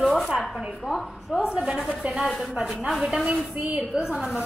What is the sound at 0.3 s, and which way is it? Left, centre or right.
A woman's voice, centre.